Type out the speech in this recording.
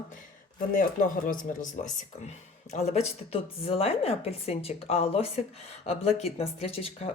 Вони одного розміру з лосиком. Але бачите, тут зелений апельсинчик, а лосик блакитна стрічечка.